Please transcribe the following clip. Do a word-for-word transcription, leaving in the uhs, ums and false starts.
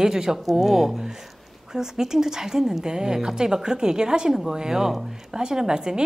해주셨고 네, 그래서 미팅도 잘 됐는데 네. 갑자기 막 그렇게 얘기를 하시는 거예요. 네. 하시는 말씀이.